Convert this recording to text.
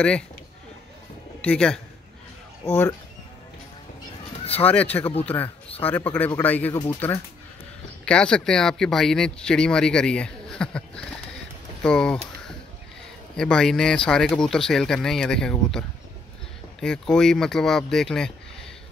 अरे ठीक है, और सारे अच्छे कबूतर हैं, सारे पकड़े पकड़ाई के कबूतर हैं। कह सकते हैं आपके भाई ने चिड़ी मारी करी है। तो ये भाई ने सारे कबूतर सेल करने हैं। ये देखें कबूतर, ठीक है, कोई मतलब आप देख लें।